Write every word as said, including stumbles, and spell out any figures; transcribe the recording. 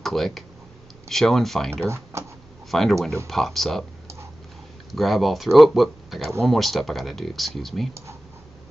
Click, Show in Finder. Finder window pops up. Grab all three. Oh, whoop, I got one more step I gotta do, excuse me.